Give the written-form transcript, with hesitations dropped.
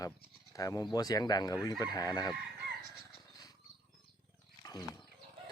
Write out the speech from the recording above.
ครับถ้ามันบ่เสียงดังก็บ่มีปัญหานะครับ